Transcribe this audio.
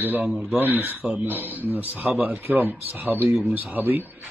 الله عنه وأرضاه من الصحابة الكرام، الصحابي ابن صحابي.